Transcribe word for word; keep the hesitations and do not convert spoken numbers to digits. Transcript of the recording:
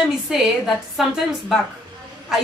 Let me say that sometimes back.